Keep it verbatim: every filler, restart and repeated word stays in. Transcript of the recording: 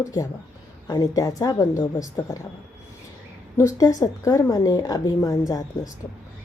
घ्यावा आणि त्याचा बंदोबस्त करावा. नुसत्या सत्कर्माने अभिमान जात नसतो.